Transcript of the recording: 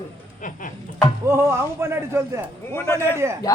ஓஹோ, அவங்க பொண்டாட்டி சொல்லுது, உன் பொண்டாட்டி.